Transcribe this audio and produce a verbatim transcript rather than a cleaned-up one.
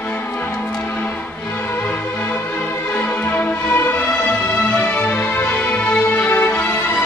(no speech)